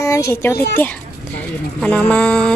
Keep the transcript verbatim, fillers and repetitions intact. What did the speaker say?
Sẽ cho đi tia mà nó mà.